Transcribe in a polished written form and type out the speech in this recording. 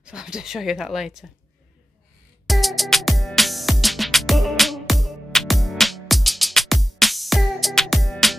So I'll have to show you that later.